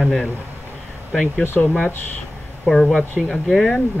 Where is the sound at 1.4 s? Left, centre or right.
Left.